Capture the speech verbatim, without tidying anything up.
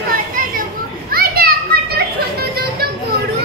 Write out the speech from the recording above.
ওই দেখ কত ছোট ছোট গরু।